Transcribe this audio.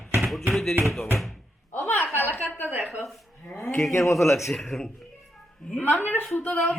ওর জন্যই দেরি হতো আমার। ও মা, কালাকারটা দেখো। কেকের মতো লাগছে এখন। মামনি, একটা সুতো দাও।